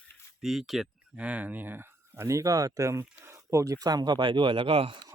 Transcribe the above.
D7 นี่ฮะอันนี้ก็เติมพวกยิปซัมเข้าไปด้วย แล้วก็